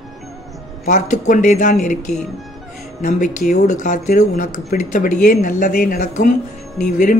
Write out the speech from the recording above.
பார்த்து கொண்டேதான் இருக்கேன். நம்பிக்கையோடு காத்திரு. உனக்கு பிடித்தபடியே நல்லதே நடக்கும். நீ விரும்பி.